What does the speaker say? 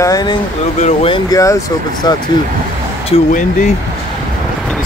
Dining, a little bit of wind, guys. Hope it's not too windy. Can you